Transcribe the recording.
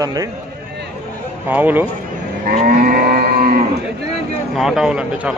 అండి ఆవులు, నాటు ఆవులు అండి చాలా.